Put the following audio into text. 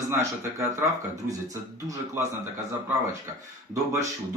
Знає, що така травка, друзі, це дуже класна така заправочка до борщу.